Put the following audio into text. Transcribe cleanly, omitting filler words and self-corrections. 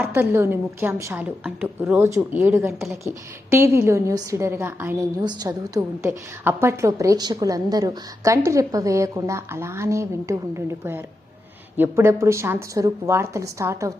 వార్తల్లోని ముఖ్యాంశాలు అంటూ రోజు 7 గంటలకి టీవీలో న్యూస్ రీడర్గా ఆయన న్యూస్ చదువుతూ ఉంటే అప్పట్లో ప్రేక్షకులందరూ కంటిరెప్ప వేయకుండా అలానే వింటూ ఉండిపోయారు. ఎప్పుడెప్పుడు శాంతస్వరూప్ వార్తలు స్టార్ట్.